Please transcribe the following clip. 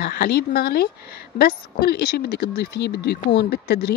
حليب مغلي، بس كل إشي بدك تضيفيه بده يكون بالتدريج.